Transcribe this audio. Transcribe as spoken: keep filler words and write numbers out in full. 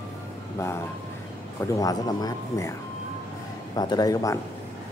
Và có điều hòa rất là mát mẻ. Và từ đây các bạn.